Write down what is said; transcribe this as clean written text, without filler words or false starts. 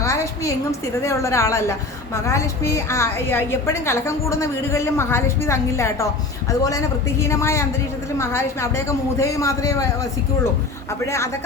മഹാലക്ഷ്മി എങ്ങും സ്ഥിരതയുള്ള ഒരാളല്ല. മഹാലക്ഷ്മി എപ്പോഴും കലക്കം കൂടുന്ന വീടുകളിലും മഹാലക്ഷ്മി തങ്ങില്ല കേട്ടോ. അതുപോലെ തന്നെ വൃത്തിഹീനമായ അന്തരീക്ഷത്തിൽ മഹാലക്ഷ്മി അവിടെയൊക്കെ മൂദേവി മാത്രമേ വസിക്കുള്ളൂ. അപ്പോഴേ അതൊക്കെ.